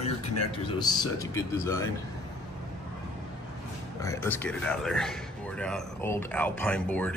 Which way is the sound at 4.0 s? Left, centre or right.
Centre.